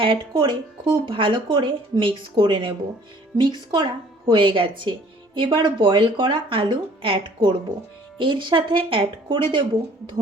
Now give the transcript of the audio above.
Add করে খুব ভালো করে মিক্স করে নেব। মিক্স করা হয়ে গেছে। এবার বয়েল করা আলু অ্যাড করব। এর সাথে অ্যাড করে দেব।